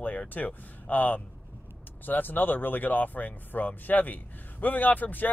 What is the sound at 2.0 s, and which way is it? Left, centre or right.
Speech, left.